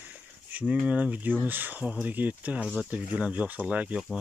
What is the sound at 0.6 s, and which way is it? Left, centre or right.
Speech, centre.